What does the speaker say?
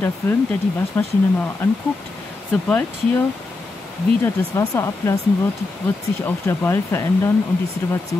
Der Film, der die Waschmaschine mal anguckt, sobald hier wieder das Wasser ablassen wird, wird sich auch der Ball verändern und die Situation.